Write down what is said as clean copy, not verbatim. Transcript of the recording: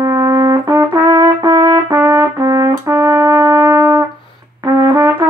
(no speech)